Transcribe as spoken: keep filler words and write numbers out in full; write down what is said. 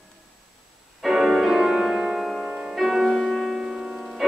(no speech)